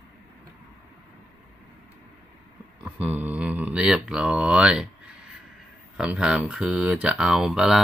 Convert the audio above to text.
เรียบร้อย คำถามคือจะเอาปะล่ะ